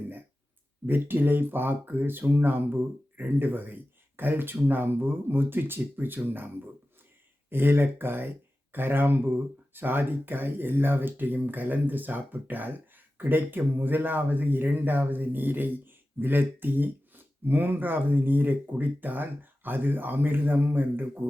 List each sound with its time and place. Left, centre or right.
0.9 s speech: right
7.5 s speech: right